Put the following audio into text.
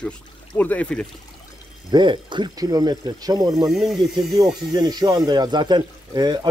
Burada efil efil. Ve 40 kilometre çam ormanının getirdiği oksijeni şu anda ya zaten.